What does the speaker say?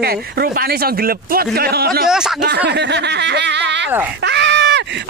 Rupane iso gleput kaya ngono. Ya sak.